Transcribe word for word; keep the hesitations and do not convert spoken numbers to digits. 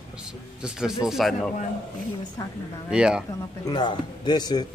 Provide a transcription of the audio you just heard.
Just this little side note. One that he was talking about, right? Yeah. Don't open Nah, this is.